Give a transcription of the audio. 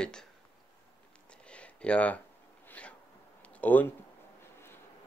Ja. Und.